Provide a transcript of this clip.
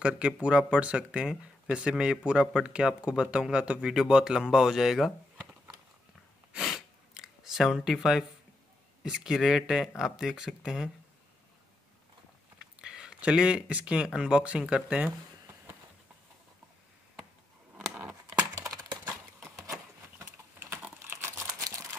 करके पूरा पढ़ सकते हैं। वैसे मैं ये पूरा पढ़ के आपको बताऊंगा तो वीडियो बहुत लंबा हो जाएगा। 75 इसकी रेट है, आप देख सकते हैं। चलिए इसकी अनबॉक्सिंग करते हैं।